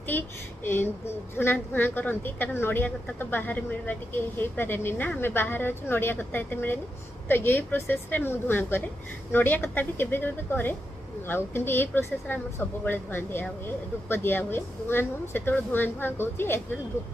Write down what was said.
ଝୁଣା ଧୂଆଁ କରନ୍ତି, କାରଣ ନଡ଼ିଆ କତା ତ ବାହାରେ ମିଳିବା ଟିକେ ହେଇପାରେନି ନା, ଆମେ ବାହାରେ ଅଛୁ, ନଡ଼ିଆ କତା ଏତେ ମିଳେନି। ତ ଏଇ ପ୍ରୋସେସ୍ରେ ମୁଁ ଧୂଆଁ କରେ। ନଡ଼ିଆ କତା ବି କେବେ କେବେ କରେ ଆଉ, କିନ୍ତୁ ଏଇ ପ୍ରୋସେସ୍ରେ ଆମର ସବୁବେଳେ ଧୂଆଁ ଦିଆ ହୁଏ, ଧୂପ ଦିଆ ହୁଏ। ଧୂଆଁ ନୁହଁ, ସେତେବେଳେ ଧୂଆଁ ଧୂଆଁ କହୁଛି, ଆକ୍ଚୁଆଲି ଧୂପ।